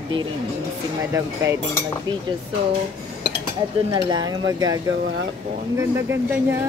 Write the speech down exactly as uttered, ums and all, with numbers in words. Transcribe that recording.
Di rin si Madam pwedeng mag-video. So, ito na lang ang magagawa ko. Ang ganda-ganda niya.